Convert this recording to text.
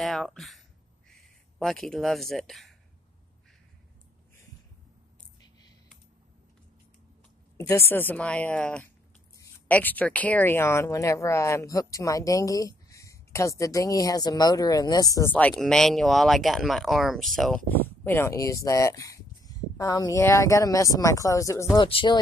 Out. Lucky loves it. This is my extra carry-on whenever I'm hooked to my dinghy, because the dinghy has a motor and this is like manual, all I got in my arm, so we don't use that. Yeah, I got a mess of my clothes. It was a little chilly.